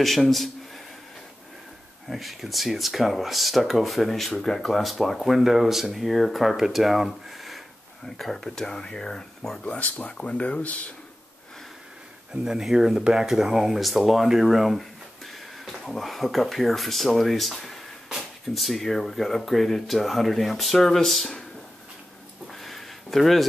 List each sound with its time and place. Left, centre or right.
0.0 s speech: centre
2.0 s speech: centre
9.8 s speech: left
12.4 s speech: centre
22.5 s a sound: centre